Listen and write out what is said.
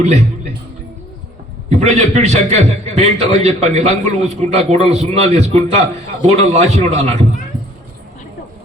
చూడలే. ఇప్పుడే చెప్పిండు శంకర్ పెయింటర్ అని చెప్పాను. రంగులు పూసుకుంటా, గోడలు సున్నాలు వేసుకుంటా, గోడలు రాసినోడు అన్నాడు.